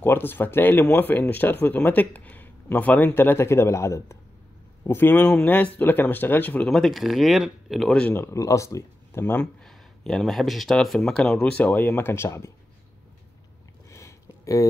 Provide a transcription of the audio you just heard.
كوارتز. فتلاقي اللي موافق انه يشتغل في الاوتوماتيك نفرين ثلاثة كده بالعدد، وفي منهم ناس تقول لك أنا ما اشتغلش في الاوتوماتيك غير ال original الأصلي، تمام؟ يعني ما يحبش يشتغل في المكنه الروسي أو اي مكن شعبي.